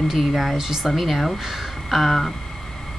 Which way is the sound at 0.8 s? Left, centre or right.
Centre.